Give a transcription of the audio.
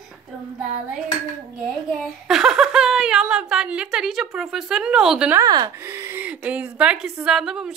Dağlarım gege. Ay Allah'ım, sen Lefter iyice profesyonel oldun ha. Belki siz anlamamış.